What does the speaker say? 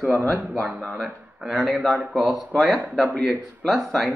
പറഞ്ഞാൽ വൺ ആണ്. അങ്ങനെയാണെങ്കിൽ എന്താണ്? Cos square w x plus sine.